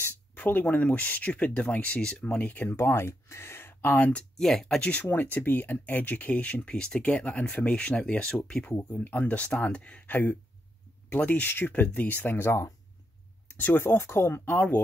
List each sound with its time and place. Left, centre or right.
0.4 s speech: left
2.7 s speech: left
4.4 s speech: centre
4.7 s speech: left
8.7 s speech: left
9.2 s speech: left
11.1 s speech: left
13.8 s speech: left